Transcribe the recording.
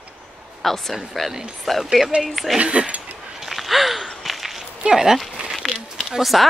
Elsa and Friends. That would be amazing. You right there? Yeah. What's that?